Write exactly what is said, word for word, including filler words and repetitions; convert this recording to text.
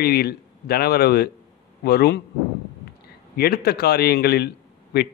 வழியில் தனவரவு வரும். எடுத்த காரியங்களில் வெற்றி.